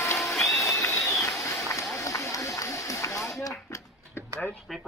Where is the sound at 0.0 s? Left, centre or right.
Left.